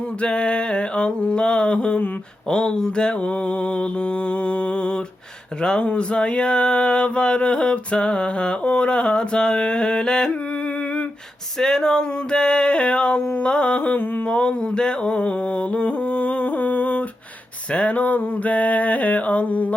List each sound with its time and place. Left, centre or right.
0.2 s mantra: left
11.6 s mantra: centre
14.3 s music: centre
17.7 s a sound: left